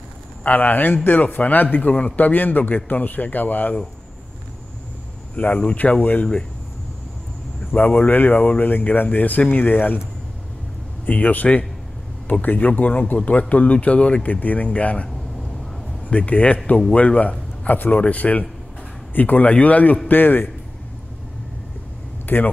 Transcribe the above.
A la gente, los fanáticos que nos está viendo, que esto no se ha acabado. La lucha vuelve. Va a volver y va a volver en grande. Ese es mi ideal. Y yo sé, porque yo conozco todos estos luchadores que tienen ganas de que esto vuelva a florecer. Y con la ayuda de ustedes, que nos